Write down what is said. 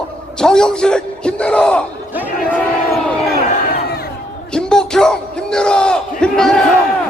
정형식 힘내라! 김복형 힘내라! 힘내라!